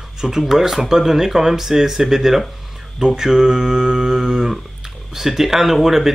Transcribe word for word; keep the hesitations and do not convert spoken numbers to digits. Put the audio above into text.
Surtout que voilà, elles sont pas données quand même ces, ces B D là. Donc euh, c'était un euro la B D.